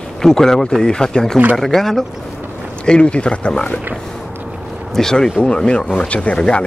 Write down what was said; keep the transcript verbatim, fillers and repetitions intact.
Tu quella volta gli hai fatti anche un bel regalo e lui ti tratta male. Di solito uno almeno non accetta il regalo.